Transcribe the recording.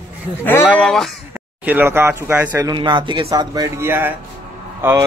भोला बाबा। ये लड़का आ चुका है सैलून में, आते के साथ बैठ गया है। और।